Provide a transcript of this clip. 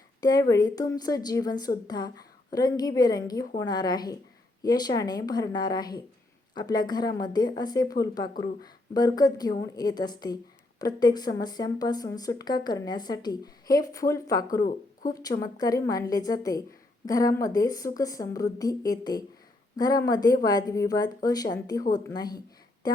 त्यावेळी तुमचं जीवनसुद्धा रंगीबेरंगी होणार आहे, यशाने भरणार आहे. आपल्या घरामध्ये असे फुलपाखरू बरकत घेऊन येत असते. प्रत्येक समस्यांपासून सुटका करण्यासाठी हे फुलपाखरू खूप चमत्कारी मानले जाते. घरामध्ये सुख समृद्धी येते, घरामध्ये वादविवाद अशांती होत नाही.